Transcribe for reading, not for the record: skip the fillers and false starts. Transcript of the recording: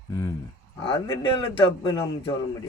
அதனால தப்பு நம்ம சொல்ல முடியாது.